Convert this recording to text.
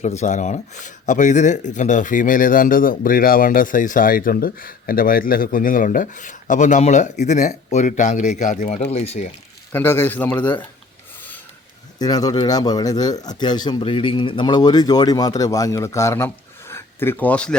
ഒരു സാധനമാണ്. അപ്പോൾ ഇതിന് കണ്ടോ, ഫീമെയിൽ ഏതാണ്ട് ബ്രീഡാവേണ്ട സൈസ് ആയിട്ടുണ്ട്. എന്റെ വയറ്റിലൊക്കെ കുഞ്ഞുങ്ങളുണ്ട്. അപ്പോൾ നമ്മൾ ഇതിനെ ഒരു ടാങ്കിലേക്ക് ആദ്യമായിട്ട് റിലീസ് ചെയ്യാം. കണ്ടോ കേസ്, നമ്മളിത് ഇതിനകത്തോട്ട് ഇടാൻ പോവുകയാണ്. ഇത് അത്യാവശ്യം ബ്രീഡിങ് നമ്മൾ ഒരു ജോഡി മാത്രമേ വാങ്ങിയുള്ളൂ, കാരണം ഇത്തിരി കോസ്റ്റ്ലി.